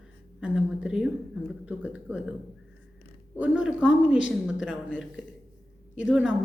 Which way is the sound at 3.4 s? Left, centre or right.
Centre.